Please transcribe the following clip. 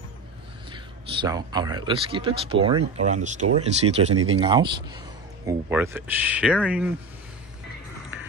So, all right, let's keep exploring around the store and see if there's anything else worth sharing.